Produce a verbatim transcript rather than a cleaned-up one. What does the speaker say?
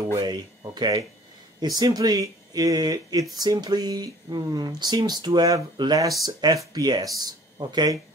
Way, okay? It simply it, it simply mm, seems to have less F P S, okay?